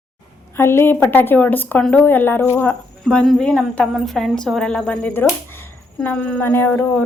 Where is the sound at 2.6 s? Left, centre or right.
Centre.